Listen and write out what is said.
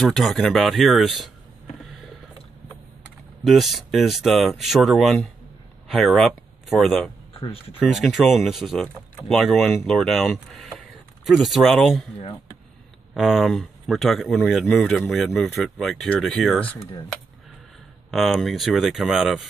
We're talking about here is this is the shorter one higher up for the cruise control, and this is a longer one lower down for the throttle. Yeah. We're talking when we had moved them, we had moved it like here to here. Yes, we did. You can see where they come out of.